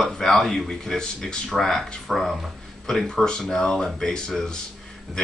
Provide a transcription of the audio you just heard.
What value we could extract from putting personnel and bases.